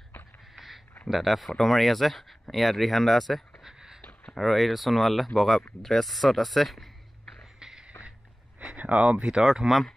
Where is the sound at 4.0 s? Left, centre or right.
Left.